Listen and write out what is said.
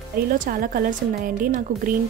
శారీలో చాలా కలర్స్ ఉన్నాయండి. నాకు గ్రీన్.